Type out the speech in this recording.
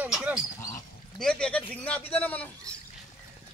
વિક્રમ, બે પેકેટ સિંગના આપી દે ને મને.